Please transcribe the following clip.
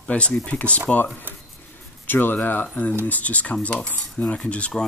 Basically pick a spot, drill it out, and then this just comes off. And then I can just grind.